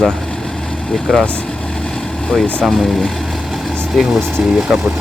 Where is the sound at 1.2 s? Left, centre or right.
Centre.